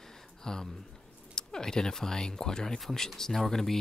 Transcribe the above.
identifying quadratic functions. Now we're going to be